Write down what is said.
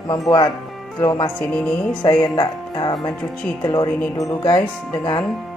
Membuat telur masin ini, saya nak mencuci telur ini dulu guys dengan